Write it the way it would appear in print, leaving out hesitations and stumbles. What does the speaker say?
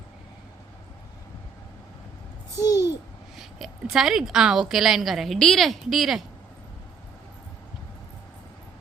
సరే, ఓకే, లైన్గా రాయి. D Roy, D Roy.